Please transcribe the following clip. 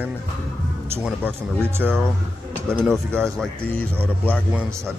200 bucks on the retail. Let me know if you guys like these or the black ones. I